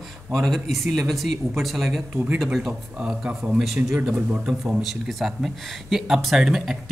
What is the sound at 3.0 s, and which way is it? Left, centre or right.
Speech, centre.